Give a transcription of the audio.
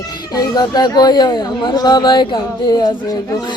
এই কথা কই আমার বাবাই কাঁদতে আছে গো।